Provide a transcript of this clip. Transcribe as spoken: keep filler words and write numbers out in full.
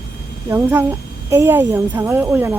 영상, 에이아이 영상을 올려놨.